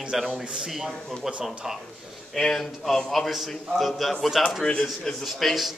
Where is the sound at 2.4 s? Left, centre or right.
Centre.